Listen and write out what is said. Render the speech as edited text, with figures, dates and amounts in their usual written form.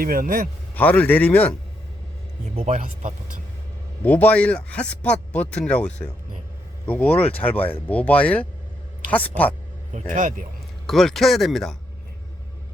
내리면은 발을 내리면 이 모바일 핫스팟 버튼. 모바일 핫스팟 버튼이라고 있어요. 네. 요거를 잘 봐야 돼요. 모바일 핫스팟. 이걸 켜야 돼요. 그걸 켜야 됩니다.